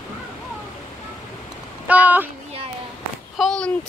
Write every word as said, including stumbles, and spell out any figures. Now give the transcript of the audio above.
Oh, Yeah, yeah. Hole in